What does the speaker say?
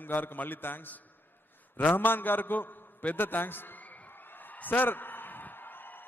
గారికి మళ్ళీ thanks. Rahman గారికి పెద్ద thanks sir.